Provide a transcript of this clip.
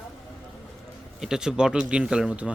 এটা হচ্ছে bottle green কালারের মধ্যে।